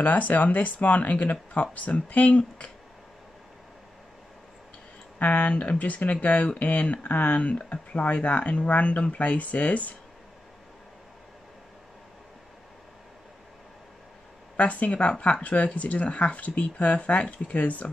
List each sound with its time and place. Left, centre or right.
0.0 s speech: left
5.2 s speech: left
6.4 s speech: left
14.6 s speech: left